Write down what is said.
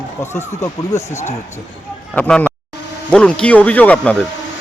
অস্বস্তিকর পরিবেশ সৃষ্টি হচ্ছে। আপনার নাম? বলুন, কি অভিযোগ আপনাদের?